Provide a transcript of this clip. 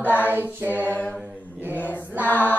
Dajcie, nie.